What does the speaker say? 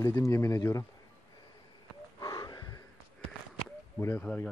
Terledim yemin ediyorum. Buraya kadar geldim.